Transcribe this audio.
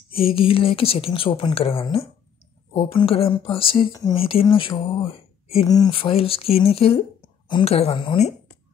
ඒ ගිහිල්ලා ඒකේ settings open කරගන්න. ඕපන් කරාන් පස්සේ මේ තියෙන show hidden files කියන එක ඔන් කරගන්න ඕනේ.